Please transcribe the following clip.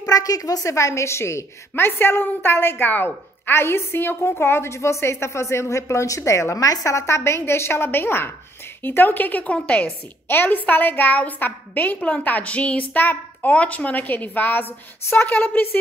Pra que que você vai mexer? Mas se ela não tá legal, aí sim eu concordo de você estar fazendo o replante dela. Mas se ela tá bem, deixa ela bem lá. Então, o que que acontece? Ela está legal, está bem plantadinha, está ótima naquele vaso, só que ela precisa